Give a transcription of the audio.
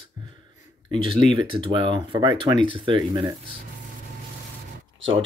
And just leave it to dwell for about 20 to 30 minutes. So I'll